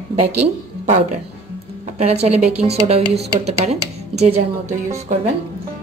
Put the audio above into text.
Baking powder. আপনারা চাইলে baking সোডাও use করতে পারেন, যে যার মতো ইউজ করবেন।